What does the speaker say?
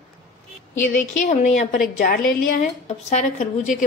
ये देखिए, हमने यहाँ पर एक जार ले लिया है। अब सारे खरबूजे के